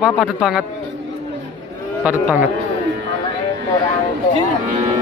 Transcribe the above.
Padat banget. Padat banget.